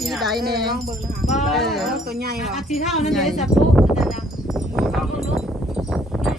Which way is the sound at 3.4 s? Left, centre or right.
Centre.